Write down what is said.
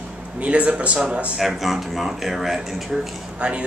Miles de personas have gone to Mount Ararat in Turkey. Han ido.